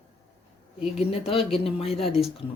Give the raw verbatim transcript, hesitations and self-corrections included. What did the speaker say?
ఈ గిన్నెతో గిన్నె మైదా తీసుకున్నాం.